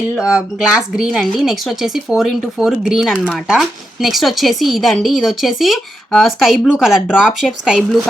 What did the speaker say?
Glass green అండి. Next వచ్చేసి 4x4 green అనమాట. నెక్స్ట్ వచ్చేసి ఇదండి. ఇది వచ్చేసి sky blue colour, drop shape sky blue.